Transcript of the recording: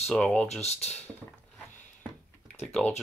So I think I'll